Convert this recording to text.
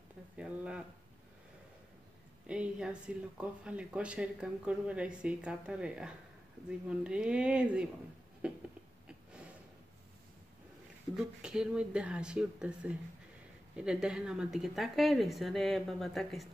আল্লাহ, এই আসিল কপালে কষাইয়ের কাম করবার আইছি কাতারে। জীবন রে জীবন, দুঃখের মধ্যে হাসি উঠতেছে। এটা দেখেন আমার দিকে তাকায় রয়েছে। আরে বাবা তাকাইস।